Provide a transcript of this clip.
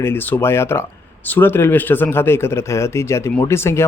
નીકળેલી શોભાયાત્રા Surat railway station ખાતે એકત્ર થઈ હતી, જ્યાંથી મોટી સંખ્યામાં.